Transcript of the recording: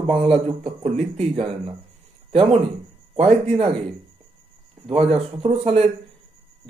বাংলা যুক্তাক্ষর লিখতেই জানেন না। তেমনই কয়েকদিন আগে 2017 সালের